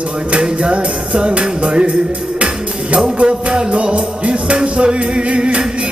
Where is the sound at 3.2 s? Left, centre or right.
Right.